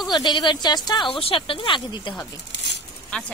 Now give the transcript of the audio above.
Delivery চার্জটা অবশ্যই আপনাদের আগে দিতে হবে। আচ্ছা।